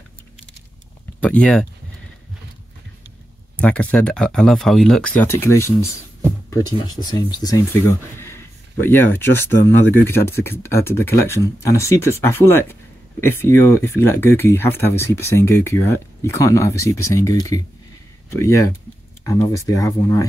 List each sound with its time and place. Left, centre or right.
1.2 s speech: centre
3.5 s speech: centre